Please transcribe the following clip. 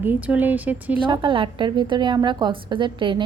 আগেই চলে এসেছিল। সকাল 8টার ভেতরে আমরা কক্সবাজার ট্রেনে।